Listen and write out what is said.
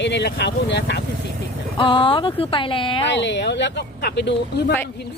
ในราคาพวกเนี้ย30-40นะ อ๋อ ก็คือไปแล้ว ไปแล้วแล้วก็กลับไปดูเฮ้ยบ้านพิมพ์